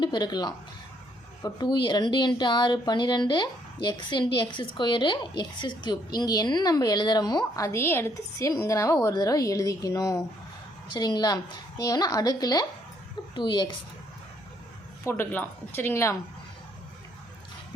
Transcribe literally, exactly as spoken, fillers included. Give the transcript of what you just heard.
பெருக்கலாம். இப்போ டூ ரெண்டு இன்ட்டு ஆறு பன்னிரெண்டு, x into x square, x cube. இங்கே என்ன நம்ம எழுதுகிறோமோ அதையே எடுத்து சேம் இங்கே நம்ம ஒரு தடவை எழுதிக்கணும், சரிங்களா? நீங்கள் வேணால் அடுக்கில் டூ எக்ஸ் போட்டுக்கலாம், சரிங்களா?